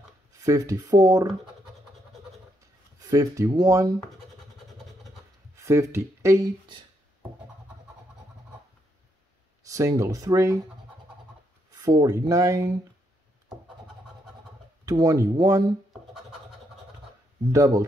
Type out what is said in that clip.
54, 51, 58, single 3, 49, 21, double.